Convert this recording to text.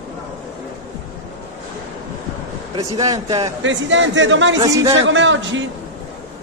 Presidente! Presidente, domani si vince come oggi?